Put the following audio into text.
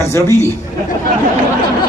Tak zrobili.